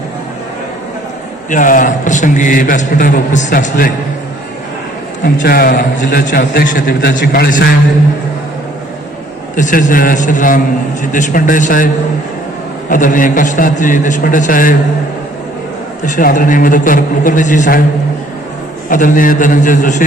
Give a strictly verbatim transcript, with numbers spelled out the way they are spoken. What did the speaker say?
या प्रसंगी व्यासपीठावर उपस्थित असले आमच्या जिल्ह्याचे अध्यक्ष देवदासजी काळे साहेब, तसेच श्रीरामजी देशपांडे साहेब, आदरणीय काशीनाथजी देशपांडे साहेब, तसेच आदरणीय मधुकर कुलकर्णीजी साहेब, आदरणीय धनंजय जोशी.